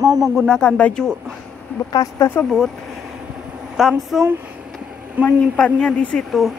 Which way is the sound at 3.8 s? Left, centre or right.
Centre.